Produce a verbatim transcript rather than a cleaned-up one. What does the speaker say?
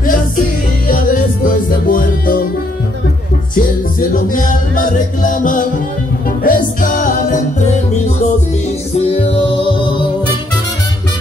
Y así ya después de muerto, si el cielo mi alma reclama, están entre mis dos vicios.